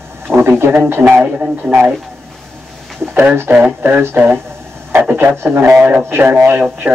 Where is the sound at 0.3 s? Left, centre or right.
Right.